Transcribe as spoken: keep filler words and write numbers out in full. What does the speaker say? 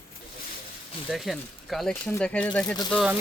দেখেন কালেকশন দেখাইতে দেখাইতে তো আমি।